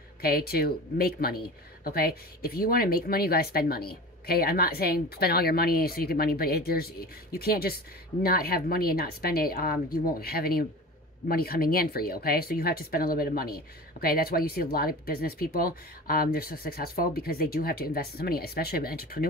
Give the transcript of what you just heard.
Okay, to make money, okay? If you want to make money, you got to spend money, okay? I'm not saying spend all your money so you get money, but you can't just not have money and not spend it. You won't have any money coming in for you, okay? So you have to spend a little bit of money, okay? That's why you see a lot of business people, they're so successful because they do have to invest some money, especially entrepreneurs.